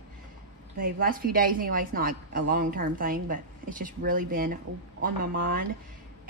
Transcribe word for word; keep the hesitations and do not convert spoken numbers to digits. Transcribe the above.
The last few days anyway, it's not like a long-term thing, but it's just really been on my mind.